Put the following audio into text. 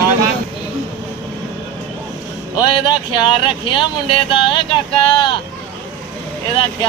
ओए, एह्दा ख्याल रक्खेआं मुंडे दा, ओए काका, एह्दा ख्याल।